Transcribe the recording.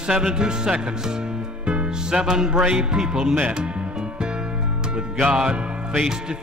72 seconds, seven brave people met with God face to